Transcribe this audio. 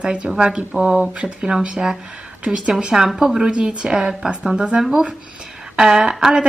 Zwracajcie uwagi, bo przed chwilą się oczywiście musiałam pobrudzić pastą do zębów, ale